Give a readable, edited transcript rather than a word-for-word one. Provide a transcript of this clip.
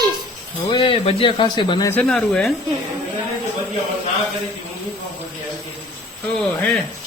હવે ભજીયા ખાસે બનાવે છે ને હારું હે. ઓ હે.